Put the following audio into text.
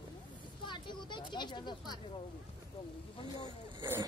इसका अटैक होता है चेस्ट के ऊपर।